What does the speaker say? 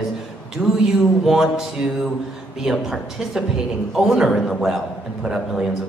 Do you want to be a participating owner in the well and put up millions of